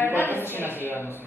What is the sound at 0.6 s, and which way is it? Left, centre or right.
Speech, right.